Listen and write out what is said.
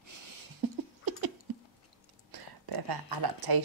Bit of an adaptation.